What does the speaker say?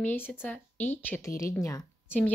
Месяца и 4 дня. Семья.